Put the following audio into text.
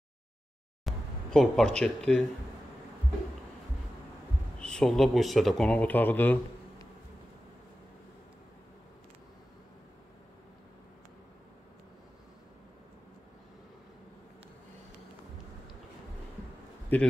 Pol parketdir. Solda bu hissədə qonaq otağıdır. Birinci.